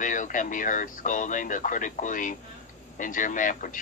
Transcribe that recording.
Video can be heard scolding the critically injured man for.